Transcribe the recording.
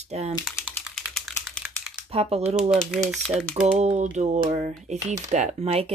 Pop a little of this gold, or if you've got mica